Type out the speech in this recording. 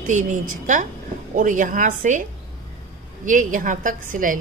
3 inch का, और यहाँ से ये यहाँ तक सिलाई।